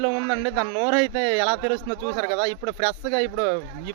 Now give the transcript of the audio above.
ఉందండి. దాని నోరు అయితే ఎలా తెరుస్తుందో చూసారు కదా. ఇప్పుడు ఫ్రెష్గా ఇప్పుడు.